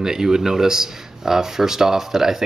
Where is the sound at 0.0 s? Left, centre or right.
Centre.